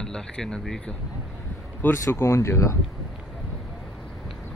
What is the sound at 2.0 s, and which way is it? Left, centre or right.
Speech, left.